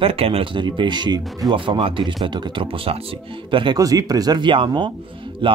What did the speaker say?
Perché è meglio tenere i pesci più affamati rispetto che troppo sazi? Perché così preserviamo la